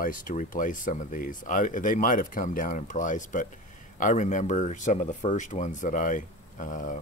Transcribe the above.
To replace some of these. They might have come down in price, but I remember some of the first ones that I